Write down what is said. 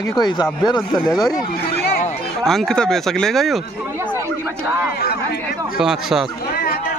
की कोई हिसाब भी रन चलेगा यू, अंक तो बेशक लेगा यू। 5-7।